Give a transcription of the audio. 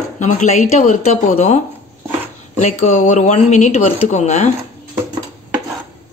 நமக்கு லைட்டாக வறுத்தா போதும். லைக் ஒரு 1 மினிட் வறுத்துக்கோங்க.